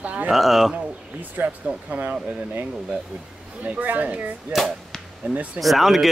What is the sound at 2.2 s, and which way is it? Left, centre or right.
Speech, right.